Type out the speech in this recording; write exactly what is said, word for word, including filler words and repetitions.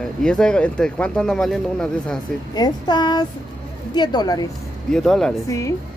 ¿Y esa, entre cuánto anda valiendo una de esas así? Estas, diez dólares. diez dólares. Sí.